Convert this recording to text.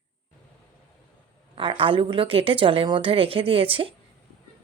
আর আলুগুলো কেটে জলের মধ্যে রেখে দিয়েছি।